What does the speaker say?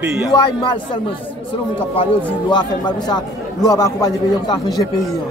Lwa mal sèlman, selon moun k ap pale, yo di lwa fè mal pou sa, lwa pa akonpanye peyi an, pou sa chanje peyi an.